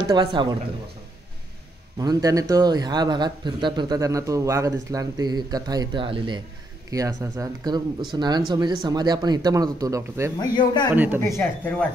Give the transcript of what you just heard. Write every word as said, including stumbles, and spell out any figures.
एकांतवास आवडतो, म्हणून त्याने तो ह्या भागात फिरता फिरता त्यांना तो वाघ दिसला आणि ते कथा इथं आलेली आहे की असं असं. खरं नारायण स्वामीची समाधी आपण इथं म्हणत होतो डॉक्टर साहेब, मग एवढा आम्ही कुठे पण इथं नाही. शास्त्र वाच.